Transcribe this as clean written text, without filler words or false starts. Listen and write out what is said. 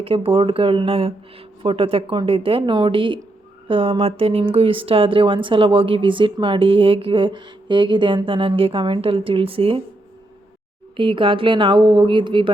ಬೋರ್ಡ್ಗಳನ್ನ photo ತೆಕ್ಕೊಂಡಿದ್ದೆ ನೋಡಿ. ಮತ್ತು ನಿಮಗೂ ಇಷ್ಟ ಆದರೆ ಒಂದು ಸಲ ಹೋಗಿ ವಿಸಿಟ್ ಮಾಡಿ, ಹೇಗಿದೆ ಅಂತ ನನಗೆ ಕಮೆಂಟಲ್ಲಿ ತಿಳಿಸಿ. ಈಗಾಗಲೇ ನಾವು ಹೋಗಿದ್ವಿ.